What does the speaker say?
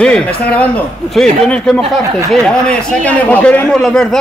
Sí. ¿Me está grabando? Sí, tienes que mojarte, sí. Grábame, sácame guapo. No queremos la verdad.